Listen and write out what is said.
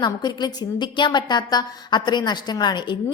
നമുക്കൊരിക്കലും ചിന്തിക്കാൻ പറ്റാത്ത അത്രയും നഷ്ടങ്ങളാണ്.